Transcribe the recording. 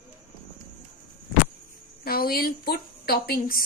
Now we'll put toppings.